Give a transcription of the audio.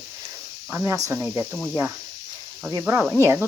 А м'ясо не йде, тому я обібрала. Ні, ну.